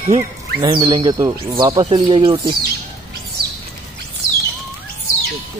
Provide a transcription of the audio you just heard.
ठीक, नहीं मिलेंगे तो वापस चली जाएगी रोटी।